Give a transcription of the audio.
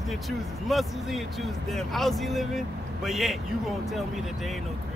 Didn't choose his muscles, he didn't choose the damn house he live in, but yet you gonna tell me that there ain't no